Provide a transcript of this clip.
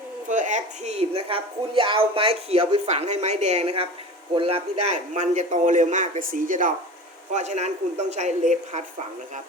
เฟอร์แอคทีฟนะครับ คุณอย่าเอาไม้เขียวไปฝังให้ไม้แดงนะครับ ผลลัพธ์ที่ได้มันจะโตเร็วมากแต่สีจะ drop เพราะฉะนั้นคุณต้องใช้เลดพัดฝังนะครับ